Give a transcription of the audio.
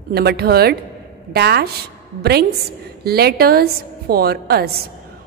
Number third, dash brings letters for us.